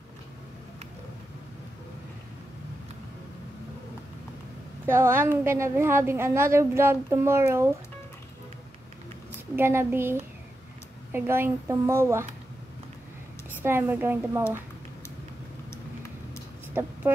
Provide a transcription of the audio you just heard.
So I'm gonna be having another vlog tomorrow. It's gonna be, we're going to MOA. This time we're going to MOA. It's the